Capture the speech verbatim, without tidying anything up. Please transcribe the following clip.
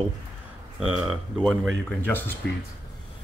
Uh, the one where you can adjust the speed.